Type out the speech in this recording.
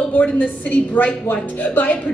Billboard in the city bright white. By a